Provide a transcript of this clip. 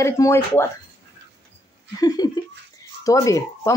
Говорит, мой кот. Тоби.